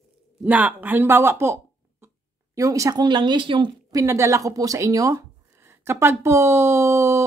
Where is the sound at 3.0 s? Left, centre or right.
Right.